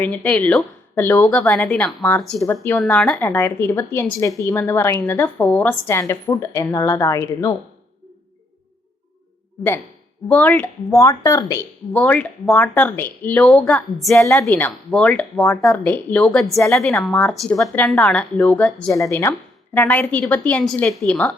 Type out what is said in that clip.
കഴിഞ്ഞിട്ടേ ഉള്ളൂ. അപ്പോൾ ലോക വനദിനം മാർച്ച് 21 ആണ്. 2025-ലെ തീം എന്ന് പറയുന്നത് forest and food എന്നുള്ളതായിരുന്നു. Then World Water Day, World Water Day, ലോക ജലദിനം. World water day, ലോക ജലദിനം മാർച്ച് 22 ആണ് ലോക ജലദിനം. 2025-ലെ തീം.